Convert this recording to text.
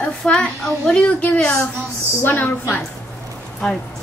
Five, what do you give it a 1 out of 5? 5.